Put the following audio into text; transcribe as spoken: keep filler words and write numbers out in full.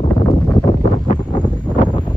(no speech)